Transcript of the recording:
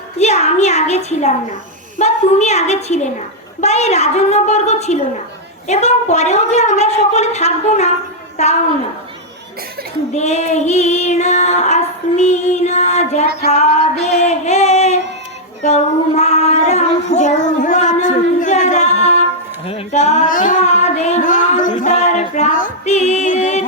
যে আমি আগে ছিলাম না, বা তুমি আগে ছিলে না, বা এই রাজন্যবর্গ ছিল না, এবং পরেও যে আমরা সকলে থাকবো না তাও না। দেহিন অস্মিন যথা দেহে কৌমারং যৌবনং জরা তথা দেহান্তর প্রাপ্তি।